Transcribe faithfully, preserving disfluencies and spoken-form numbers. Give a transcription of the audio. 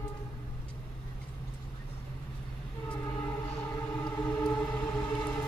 (no speech)